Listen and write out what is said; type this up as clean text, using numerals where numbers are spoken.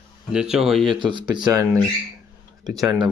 Для цього є тут спеціальна.